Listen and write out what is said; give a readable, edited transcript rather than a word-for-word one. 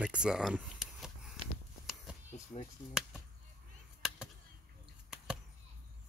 Flexe an. Bis zum nächsten Mal.